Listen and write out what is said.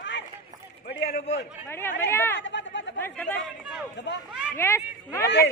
बढ़िया नूपुर, बढ़िया बढ़िया, बस दबा। यस।